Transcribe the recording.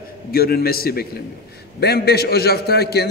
görünmesi bekleniyor. Ben 5 Ocak'ta kendi